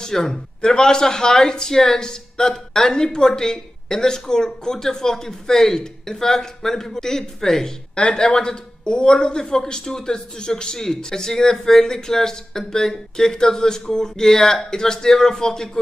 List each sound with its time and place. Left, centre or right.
0.0 s a man's voice: centre
7.9 s a man's voice: left